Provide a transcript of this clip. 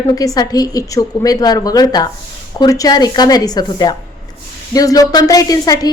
निवडणुकीसाठी इच्छुक उमेदवार वगळता खुर्च्या रिकाम्या दिसत होत्या. न्यूज लोकतंत्र 18साठी.